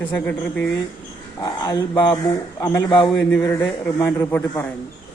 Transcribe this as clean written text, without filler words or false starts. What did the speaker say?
Secretary PV Amal Babu എന്നിവരുടെ remand റിപ്പോർട്ടിൽ പറയുന്നു.